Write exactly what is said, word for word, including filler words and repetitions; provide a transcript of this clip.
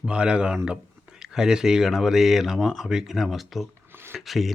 ബാലകാണ്ഡം. ഹരിശ്രീ ഗണപതയേ നമ. അവിഘ്നമസ്തു. ശ്രീ.